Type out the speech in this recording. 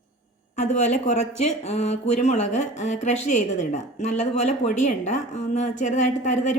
അതുപോലെ കുറച്ച് കുരുമുളക് ക്രഷ് ചെയ്തതിടാം. നല്ലതുപോലെ പൊടിയണ്ട, ഒന്ന് ചെറുതായിട്ട് തരിതരി.